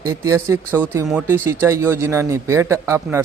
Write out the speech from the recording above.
ઐતિહાસિક સૌથી મોટી સિંચાઈ યોજનાની ભેટ આપનાર.